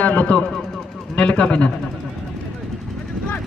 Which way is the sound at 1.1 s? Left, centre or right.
Left.